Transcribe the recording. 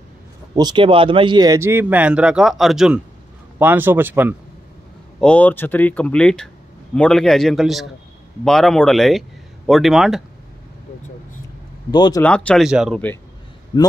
उसके बाद में ये है जी महिंद्रा का अर्जुन 555 और छतरी कंप्लीट। मॉडल क्या है जी अंकल इसका? 12 मॉडल है और डिमांड 2,40,000 रुपये।